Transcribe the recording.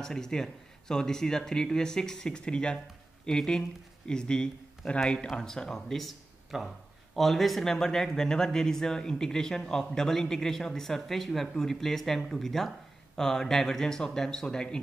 Answer is there. So this is a 3 to a 6, 6 3 are 18 is the right answer of this problem. Always remember that whenever there is a integration of double integration of the surface, you have to replace them to be the divergence of them, so that.